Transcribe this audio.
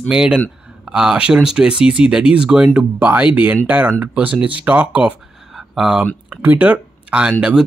Made an assurance to SEC that he's going to buy the entire 100% stock of Twitter, and with